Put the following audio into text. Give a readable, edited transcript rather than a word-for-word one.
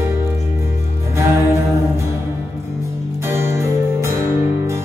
Na, na.